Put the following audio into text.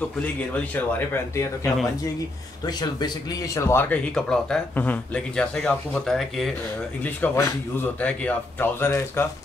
तो खुले घेर वाली शलवारें पहनते हैं तो क्या बन जाएगी? तो बेसिकली ये शलवार का ही कपड़ा होता है, लेकिन जैसे कि आपको बताया कि इंग्लिश का वर्ड यूज़ होता है कि आप ट्राउज़र है इसका।